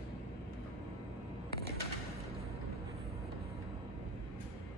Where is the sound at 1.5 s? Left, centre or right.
Left.